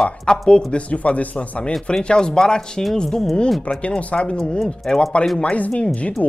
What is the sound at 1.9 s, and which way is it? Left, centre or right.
Speech, left.